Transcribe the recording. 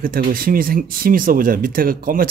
그렇다고 심히 써보자. 밑에가 검은.